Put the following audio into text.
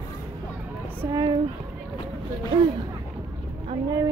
So I'm now